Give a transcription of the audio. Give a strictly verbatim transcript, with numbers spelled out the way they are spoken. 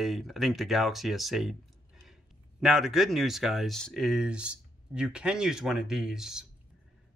I think the Galaxy S eight. Now the good news, guys, is you can use one of these.